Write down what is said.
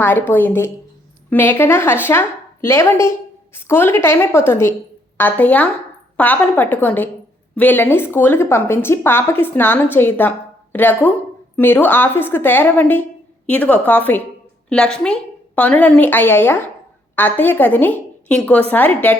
మారిపోయింది. మేఘన, హర్ష లేవండి, స్కూల్కి టైం అయిపోతుంది. అత్తయ్య, పాపను పట్టుకోండి. వీళ్ళని స్కూల్కి పంపించి పాపకి స్నానం చేయిద్దాం. రఘు, మీరు ఆఫీస్కి తయారవ్వండి. ఇదిగో కాఫీ. లక్ష్మి, పనులన్నీ అయ్యాయా? అత్తయ్య గదిని ఇంకోసారి డెడ్.